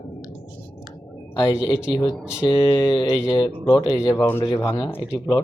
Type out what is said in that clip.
আর এই যে এটি হচ্ছে এই যে প্লট, এই যে বাউন্ডারি ভাঙা, এটি প্লট।